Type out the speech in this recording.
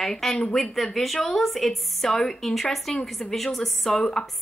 And with the visuals, it's so interesting because the visuals are so